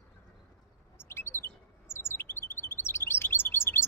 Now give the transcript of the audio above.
(no speech)